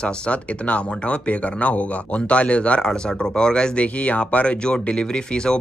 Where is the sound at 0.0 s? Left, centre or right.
Left.